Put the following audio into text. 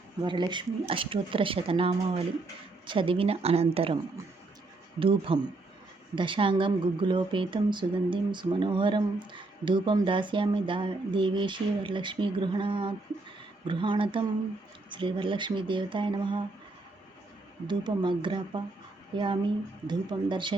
వరలక్ష్మి అష్టోత్తర శతనామావళి చదివిన అనంతరం ధూపం. దశాంగం గుగ్గులోపేతం సుగంధిం సుమనోహరం ధూపం దాస్యామి దేవేశి వరలక్ష్మి గృహాణతం. శ్రీ వరలక్ష్మీ దేవతాయ నమః. ధూపమగ్రపయామి ధూపం దర్శ.